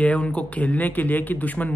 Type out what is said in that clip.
है उनको खेलने के लिए कि दुश्मन।